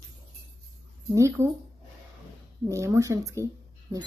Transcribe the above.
నీకు నీ ఎమోషన్స్కి, నీ